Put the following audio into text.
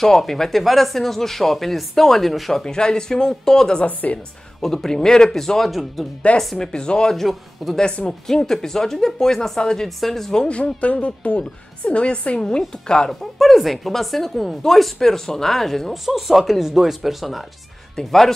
Shopping, vai ter várias cenas no shopping, eles estão ali no shopping já, eles filmam todas as cenas. O do primeiro episódio, do 10º episódio, o do 15º episódio, e depois na sala de edição eles vão juntando tudo. Senão ia sair muito caro. Por exemplo, uma cena com dois personagens, não são só aqueles dois personagens. Tem vários